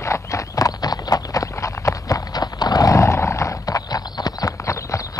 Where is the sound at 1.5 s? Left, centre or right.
Left.